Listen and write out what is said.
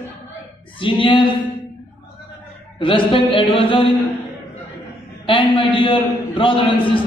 Seniors, respect advisory, and my dear brother and sister.